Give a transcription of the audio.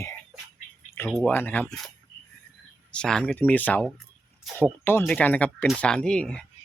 รั้วนะครับ ศาลก็จะมีเสา หกต้นด้วยกันนะครับ เป็นศาลที่